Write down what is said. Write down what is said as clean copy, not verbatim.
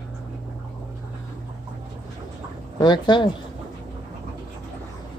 Okay.